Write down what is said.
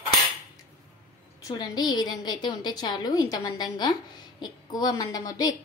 చూడండి, ఈ విధంగా అయితే ఉంటే చాలు. ఇంత మందంగా, ఎక్కువ మందం వద్దు.